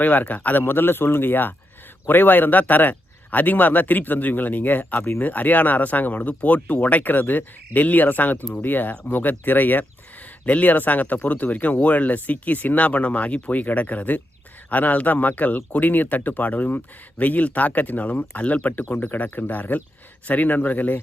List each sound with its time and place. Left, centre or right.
0.0 s speech: left
0.6 s speech: left